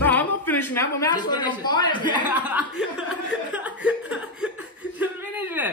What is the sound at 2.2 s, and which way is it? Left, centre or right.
Speech, centre.